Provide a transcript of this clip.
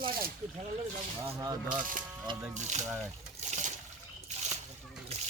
হ্যাঁ হ্যাঁ, ধর অর্ধেক দিচ্ছে লাগাই।